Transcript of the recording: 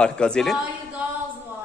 Gazelin. Hayır, daha az var.